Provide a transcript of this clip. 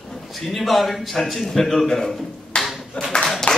சினிமாவின் சச்சின் டெண்டுல்கர் அவர்.